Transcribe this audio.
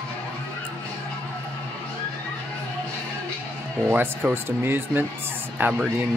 West Coast Amusements, Aberdeen,